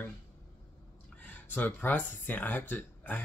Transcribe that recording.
So processing, I have to.